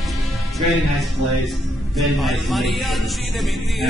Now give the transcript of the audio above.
Very nice place, very nice nature.